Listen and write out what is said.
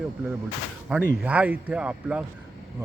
आपल्याला बोलतो. आणि ह्या इथे आपला.